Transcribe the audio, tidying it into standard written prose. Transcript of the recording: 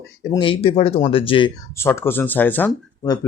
এবং এই পেপারে তোমাদের যে short question suggestion তোমরা।